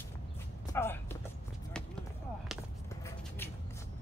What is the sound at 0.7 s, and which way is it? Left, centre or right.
Music, centre.